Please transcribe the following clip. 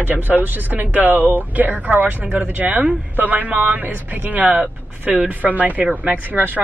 Gym, so I was just gonna go get her car washed and then go to the gym. But my mom is picking up food from my favorite Mexican restaurant.